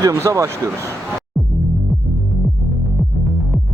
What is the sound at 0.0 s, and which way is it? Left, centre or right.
Speech, right.